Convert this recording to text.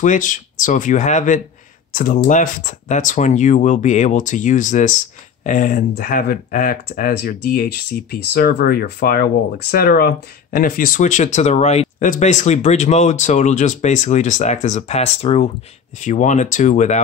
Switch. So if you have it to the left, that's when you will be able to use this and have it act as your DHCP server, your firewall, etc. And if you switch it to the right, that's basically bridge mode, so it'll just basically just act as a pass-through if you want it to.